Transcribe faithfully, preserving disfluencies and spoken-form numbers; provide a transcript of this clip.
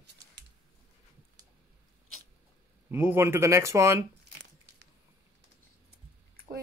Move on to the next one.